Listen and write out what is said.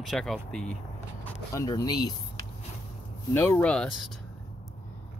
Check out the underneath. No rust.